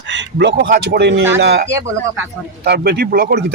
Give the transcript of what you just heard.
ব্লকও কাজ করেনি না? তার বেটি ব্লকর।